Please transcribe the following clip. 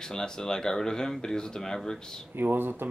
Unless they like got rid of him, but he was with the Mavericks. He was with the